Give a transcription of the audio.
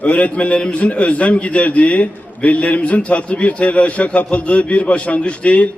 Öğretmenlerimizin özlem giderdiği, velilerimizin tatlı bir telaşa kapıldığı bir başlangıç değil,